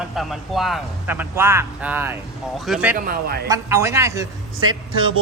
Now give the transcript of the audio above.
แต่มันกว้าง แต่มันกว้าง ใช่ อ๋อคือเซ็ต แล้วนก็มาไว มันเอาง่ายๆคือเซ็ตเทอร์โบ